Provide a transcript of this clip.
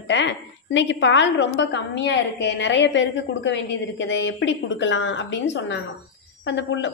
இன்னைக்கு பால் ரொம்ப கம்மியாக இருக்குது, நிறைய பேருக்கு கொடுக்க வேண்டியது இருக்குது, எப்படி கொடுக்கலாம் அப்படின்னு சொன்னாங்க. அந்த.